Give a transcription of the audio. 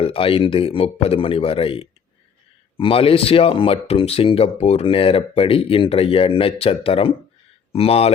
5:30 மணி வரை. மலேசியா மற்றும் சிங்கப்பூர் நேரப்படி இன்றைய நட்சத்திரம் மாலை.